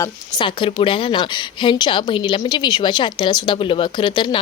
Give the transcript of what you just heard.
साखरपुड्याला ना ह्यांच्या बहिणीला म्हणजे विश्वाच्या आत्याला सुद्धा बोलवा. खरं तर ना.